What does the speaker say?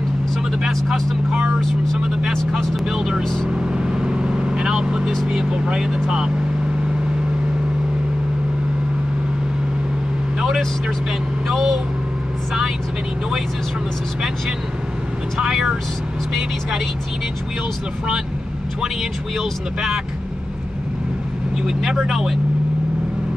Some of the best custom cars from some of the best custom builders, and I'll put this vehicle right at the top. Notice there's been no signs of any noises from the suspension, the tires. This baby's got 18-inch wheels in the front, 20-inch wheels in the back. You would never know it.